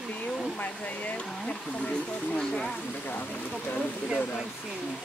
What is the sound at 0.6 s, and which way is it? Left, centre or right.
Speech, left.